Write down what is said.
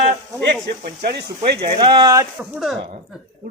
145 रुपये जाहिरात.